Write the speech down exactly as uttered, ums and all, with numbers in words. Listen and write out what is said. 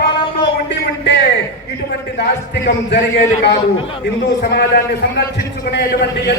పాలనలో ఉండి ఉంటే ఇటువంటి దాష్టికం జరిగేది కాదు. హిందూ సమాజాన్ని సంరక్షించుకునేటువంటి.